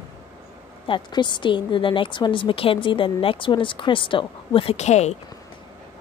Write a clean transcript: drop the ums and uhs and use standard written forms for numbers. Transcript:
That's Christine. Then the next one is Mackenzie. Then the next one is Crystal with a K.